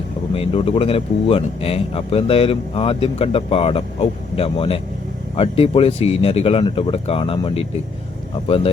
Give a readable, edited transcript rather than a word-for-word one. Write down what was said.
അപ്പോൾ മെയിൻ റോഡിൽ കൂടെ ഇങ്ങനെ പോവുകയാണ്. അപ്പോൾ എന്തായാലും ആദ്യം കണ്ട പാടം, ഔ എന്റെ മോനെ, അടിപൊളി സീനറികളാണ് കേട്ടോ ഇവിടെ കാണാൻ വേണ്ടിയിട്ട്. അപ്പോൾ എന്തായാലും.